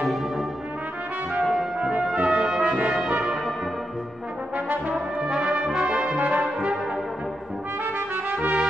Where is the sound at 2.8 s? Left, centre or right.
Centre.